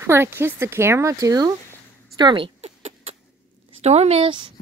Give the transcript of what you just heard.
Want to kiss the camera too? Stormy. Stormus.